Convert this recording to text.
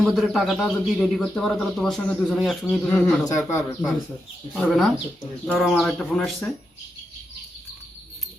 মধ্যে টাকাটা যদি রেডি করতে পারো, তাহলে তোমার সঙ্গে দুজনে একসঙ্গে দুজনে পাঠাবো। স্যার, পারবে পারবে। পারবে না? ধরো, আমার একটা ফোন আসছে।